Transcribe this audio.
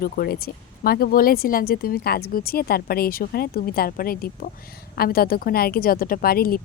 করেছি। মাকে বলেছিলাম যে তুমি কাজ গুছিয়ে তারপরে এসো ওখানে, তুমি তারপরে লিপো, আমি ততক্ষণ আর কি যতটা পারি।